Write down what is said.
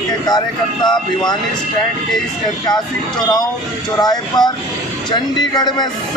के कार्यकर्ता भिवानी स्टैंड के इस ऐतिहासिक चौराहे पर चंडीगढ़ में।